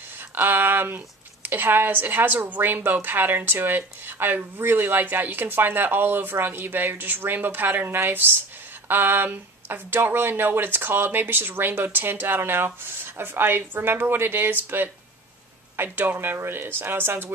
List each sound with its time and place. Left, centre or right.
0.3 s speech: right